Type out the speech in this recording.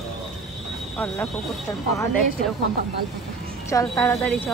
আল্লাহ, কুকুরটার পা দেখ কিরকম। চল তাড়াতাড়ি চল।